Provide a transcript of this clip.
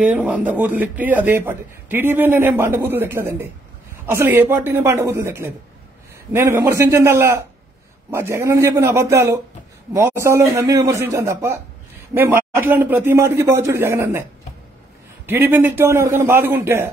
నేను 100 బూతులు తిట్టి అదే పార్టీ టీడీపీ నేనేం బండబూతులు తిట్టలేదండి. అసలు ఏ పార్టీని బండబూతులు తిట్టలేదు. నేను విమర్శించిందల్లా మా జగన్ అని చెప్పిన అబద్ధాలు మోసాలు నమ్మి విమర్శించాను తప్ప మేము మాట్లాడిన ప్రతి మాటకి బాధ్యుడు జగన్ అన్నే. టీడీపీని తిట్టామని ఎవరికైనా బాధకుంటే.